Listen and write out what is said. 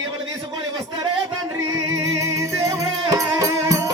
ఎవరు తీసుకొని వస్తారే తండ్రి దేవుడా.